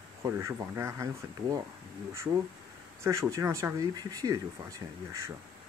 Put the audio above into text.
或者是网站还有很多。有时候在手机上下个 APP 就发现也是。